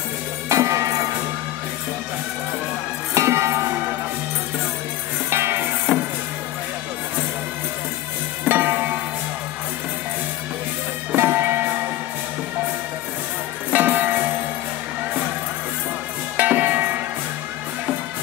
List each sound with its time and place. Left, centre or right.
0.5 s music: right
3.2 s music: right
5.3 s music: right
5.9 s music: right
8.5 s music: right
11.1 s music: right
13.7 s music: right
16.3 s music: right